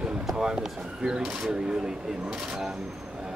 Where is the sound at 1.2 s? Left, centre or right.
Centre.